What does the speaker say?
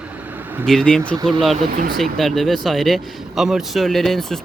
Girdiğim çukurlarda, tümseklerde vesaire amortisörlerin.